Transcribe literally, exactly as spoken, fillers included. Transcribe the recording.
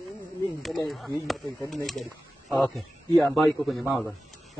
Mimi mbele hii hapa karibu na hii gari. Okay. Hii ambayo iko kwenye mawe bana.